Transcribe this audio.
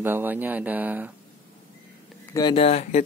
Bawahnya ada, nggak ada head.